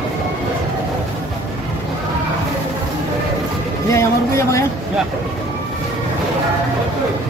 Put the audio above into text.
Ini ayam rebus ya, Bang ya? Ya.